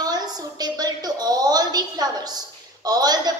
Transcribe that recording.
All suitable to all the flowers. All the